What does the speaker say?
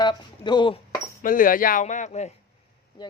ครับดูมันเหลือยาวมากเลย